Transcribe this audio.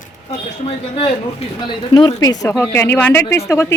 Customise ಅಂದ್ರೆ 100 piece ಮೇಲೆ ಇದೆ. 100 ಪೀಸ್, ಓಕೆ. ನೀವು 100 ಪೀಸ್ ತಗೋತೀನಿ.